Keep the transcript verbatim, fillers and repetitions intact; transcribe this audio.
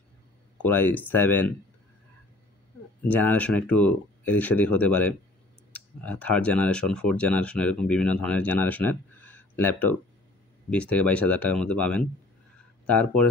Core i seven, generation একটু এদিক সেদিক হতে পারে, third generation, fourth generation, এরকম বিভিন্ন ধরনের জেনারেশনের ল্যাপটপ বিশ থেকে বাইশ হাজার টাকার মধ্যে পাবেন। তারপরে।